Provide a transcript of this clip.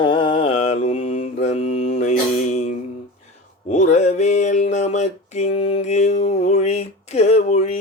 உன்றன்னை உறவேல் நமக்கிங்கு ஒழிக்க.